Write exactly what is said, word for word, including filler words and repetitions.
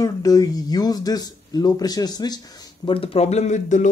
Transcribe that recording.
uh, use this low pressure switch, but the problem with the low